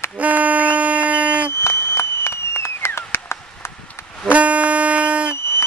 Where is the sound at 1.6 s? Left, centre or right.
Left.